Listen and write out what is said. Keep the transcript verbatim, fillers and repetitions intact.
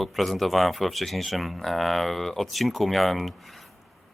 Prezentowałem we wcześniejszym e, odcinku. Miałem